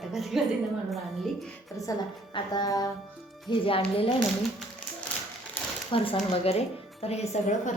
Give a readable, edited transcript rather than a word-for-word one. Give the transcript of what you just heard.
कधी कधी ना म्हणून आणली. तर चला, आता हे जे आणलेलं आहे ना मी फरसाण वगैरे, तर हे सगळं.